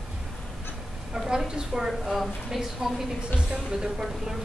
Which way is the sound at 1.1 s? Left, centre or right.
Centre.